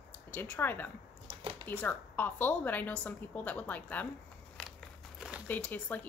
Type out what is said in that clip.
I did try them. These are awful, but I know some people that would like them. They taste like